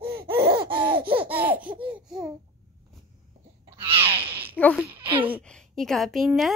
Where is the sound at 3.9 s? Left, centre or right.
Right.